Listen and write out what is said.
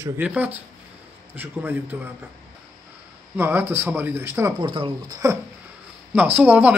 Gépet, és akkor megyünk tovább. Na, hát ez hamar ide is teleportálódott. Na, szóval van.